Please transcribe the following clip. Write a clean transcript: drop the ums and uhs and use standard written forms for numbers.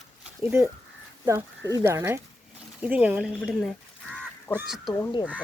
ഇത് ഇതാണ്. ഇത് ഞങ്ങൾ ഇവിടുന്ന് കുറച്ച് തോണ്ടിയെടുത്ത.